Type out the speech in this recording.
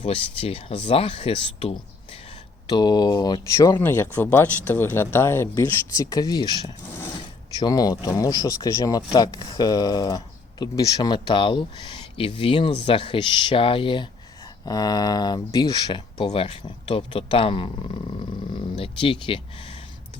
Захисту, то чорний, як ви бачите, виглядає більш цікавіше. Чому? Тому що, скажімо так, тут більше металу, і він захищає більше поверхні. Тобто там не тільки